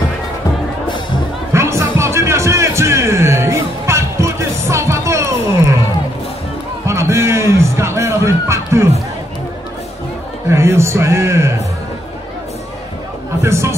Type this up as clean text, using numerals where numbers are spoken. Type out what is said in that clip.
Vamos aplaudir, minha gente! Impacto de Salvador! Parabéns, galera do Impacto! É isso aí! Atenção.